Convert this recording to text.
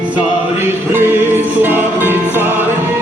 Царі, три славні царі.